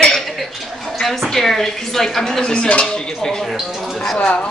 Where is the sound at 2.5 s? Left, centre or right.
Left.